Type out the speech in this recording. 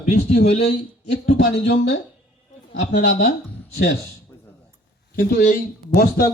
বৃষ্টি হইলেই একটু পানি জমবে, আপনার আদা শেষ। কিন্তু এই বস্তা।